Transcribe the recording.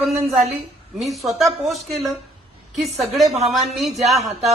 झाली, मी स्वतः पोस्ट केलं की सगळे भावांनी ज्या हाता.